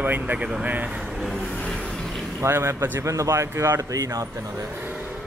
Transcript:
ばいいんだけどね。まあでもやっぱ自分のバイクがあるといいなってので。